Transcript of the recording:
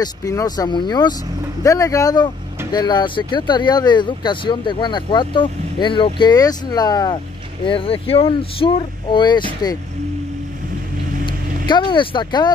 Espinosa Muñoz, delegado de la Secretaría de Educación de Guanajuato en lo que es la región sur-oeste. Cabe destacar